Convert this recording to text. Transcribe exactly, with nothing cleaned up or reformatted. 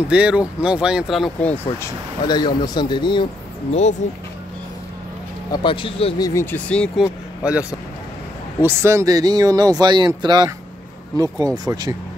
Sandero não vai entrar no Comfort. Olha aí, ó, meu Sandeirinho novo. A partir de dois mil e vinte e cinco, olha só. O Sandeirinho não vai entrar no Comfort.